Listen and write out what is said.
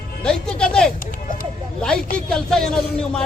ನೈತಿಕತೆ, ಲೈಕಿ ಕೆಲಸ ಏನಾದರೂ ನೀವು.